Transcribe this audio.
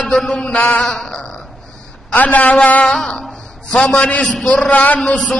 د نوم نه علاوه فمن اضطر، نو.